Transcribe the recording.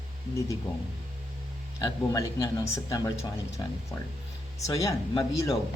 Ni Digong. At bumalik nga noong September 2024. So yan, Mabilog.